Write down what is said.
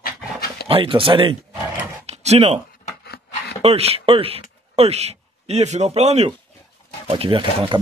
Vai, Rita, sai daí. Sim, não. Oxe, oxe, oxe. Ih, afinal pra ela, Nil. Ó, aqui vem a carta na cabeça.